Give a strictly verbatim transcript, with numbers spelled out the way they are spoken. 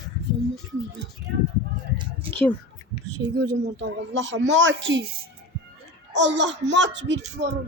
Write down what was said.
Kim? Şey gördüm orada vallahi Maki. Allah Maki bir var orada.